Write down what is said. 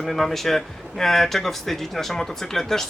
My mamy się czego wstydzić. Nasze motocykle też